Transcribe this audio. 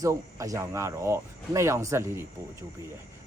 ဆုံးအရောင်ကတော့နှစ်ရောင်ဆက်လေးတွေပိုအကျိုးပေးတယ်။